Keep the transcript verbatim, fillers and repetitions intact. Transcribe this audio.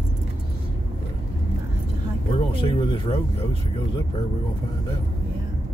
Might have to hike up We're gonna see where this road goes. If it goes up there, we're gonna find out. Yeah.